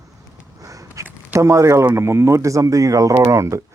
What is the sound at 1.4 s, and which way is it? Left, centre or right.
Speech, right.